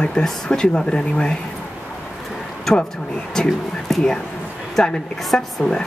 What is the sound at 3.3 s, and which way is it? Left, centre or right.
Speech, centre.